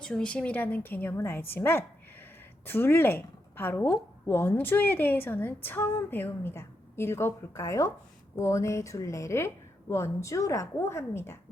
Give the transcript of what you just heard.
중심이라는 개념은 알지만 둘레, 바로 원주에 대해서는 처음 배웁니다. 읽어볼까요? 원의 둘레를 원주라고 합니다.